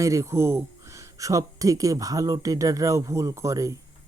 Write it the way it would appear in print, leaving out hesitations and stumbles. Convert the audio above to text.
রেখো, সব থেকে ভালো ট্রেডাররাও ভুল করে।